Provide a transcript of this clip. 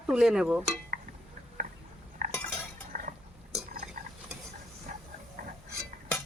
তুলে নেব।